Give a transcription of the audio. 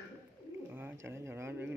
Đó, cho đến giờ đó đứng.